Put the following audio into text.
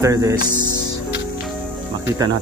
After this, makita natin.